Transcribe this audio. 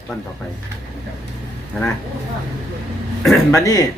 วันต่อไป นะ บัดนี้